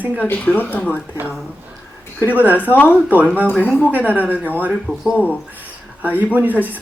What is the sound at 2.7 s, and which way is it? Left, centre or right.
Speech, left.